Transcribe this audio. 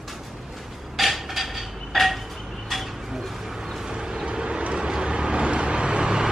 (no speech)